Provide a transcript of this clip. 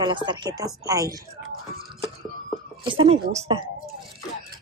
Las tarjetas ahí. Esta me gusta.